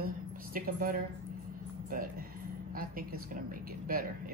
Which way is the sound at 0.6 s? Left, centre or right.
Right.